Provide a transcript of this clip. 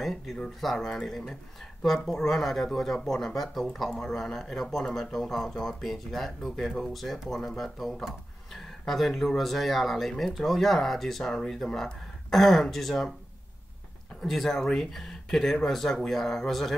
ဒီလိုစ run နေလိမ့်မယ်။သူက run လာကြသူကကြောင့် port number 3000မှာ run တာ။အဲ့တော့ port number 3000ကျွန်တော်ပြင်ကြည့်လိုက် local host ရဲ့ port number 3000ဒါဆိုရင်ဒီလို result ရလာလိမ့်မယ်။ကျွန်တော်ရတာ JSON array တမလား JSON array ဖြစ်တဲ့ result ကိုရတာ result ထဲ။